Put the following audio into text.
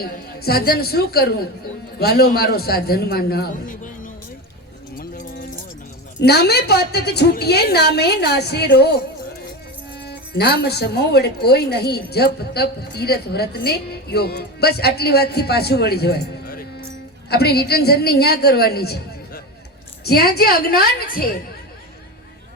સાધન શું કરવું? વાલો મારો સાધનમાં ન આવે. નામે પાતક છૂટીએ, નામે નાસે રોગ, નામ સમોવડ કોઈ નહીં, જપ તપ તીરથ વ્રત ને યોગ. બસ આટલી વાતથી પાછું વળી જવાય. આપણી રિટર્ન જર્ની ન્યા કરવાની છે, જ્યાં જ્યાં અજ્ઞાન છે.